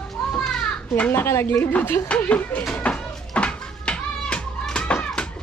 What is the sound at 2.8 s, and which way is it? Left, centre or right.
Music, left.